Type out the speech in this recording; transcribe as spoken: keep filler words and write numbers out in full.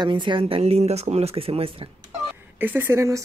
También sean tan lindos como los que se muestran. Este será nuestro